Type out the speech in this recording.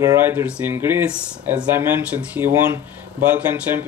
Riders in Greece. As I mentioned, he won Balkan